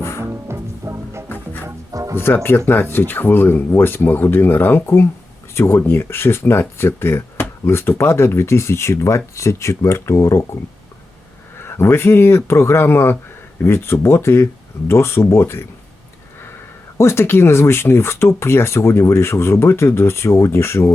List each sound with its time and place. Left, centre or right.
0.2 s music: right
1.9 s music: right
2.1 s speech: left
17.0 s speech: left